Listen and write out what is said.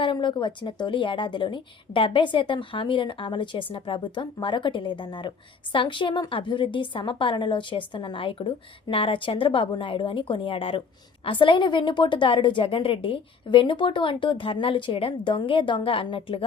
అధికారంలోకి వచ్చిన తొలి ఏడాదిలోనే 70% హామీలను అమలు చేసిన ప్రభుత్వం మరొకటి లేదన్నారు. సంక్షేమం, అభివృద్ధి, సమపాలనలో చేస్తున్న నాయకుడు నారా చంద్రబాబు నాయుడు అని కొనియాడారు. అసలైన వెన్నుపోటుదారుడు జగన్ రెడ్డి వెన్నుపోటు అంటూ ధర్నాలు చేయడం దొంగే దొంగ అన్నట్లుగా.